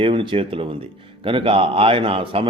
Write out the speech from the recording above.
దేవుని చేతిలో ఉంది. కనుక ఆయన.